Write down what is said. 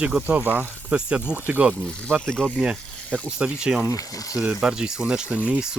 Gotowa, kwestia 2 tygodni. 2 tygodnie, jak ustawicie ją w bardziej słonecznym miejscu.